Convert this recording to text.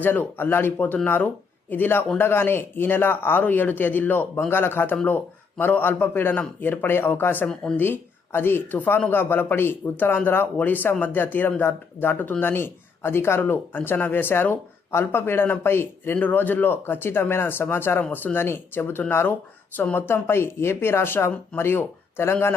ప్రజలు అల్లాడిపోతున్నారు. ఇదిలా ఉండగానే ఈ నెల 6, 7 తేదీల్లో బంగాళాఖాతంలో మరో అల్పపీడనం ఏర్పడే అవకాశం ఉంది. అది తుఫానుగా బలపడి ఉత్తరాంధ్ర, ఒడిశా మధ్య తీరం దాటుతుందని అధికారులు అంచనా వేశారు. అల్పపీడనంపై 2 రోజుల్లో ఖచ్చితమైన సమాచారం వస్తుందని చెబుతున్నారు. సో మొత్తంపై ఏపీ రాష్ట్రం మరియు తెలంగాణ.